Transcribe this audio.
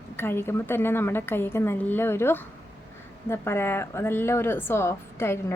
കഴുകുമ്പോൾ തന്നെ നമ്മുടെ കൈയൊക്കെ നല്ലൊരു എന്താ പറയുക, നല്ലൊരു സോഫ്റ്റ് ആയിട്ടുണ്ട്.